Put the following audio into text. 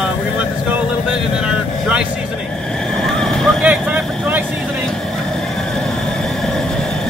We're gonna let this go a little bit and then our dry seasoning. Okay, time for dry seasoning.